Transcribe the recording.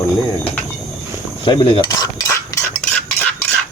ใส่ไปเลยครับ